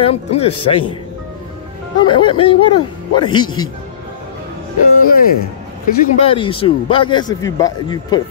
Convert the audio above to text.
I'm just saying. I mean, what a heat. You know what I'm saying? Because you can buy these shoes. But I guess if you put